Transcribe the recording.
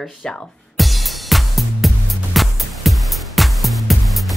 Shelf.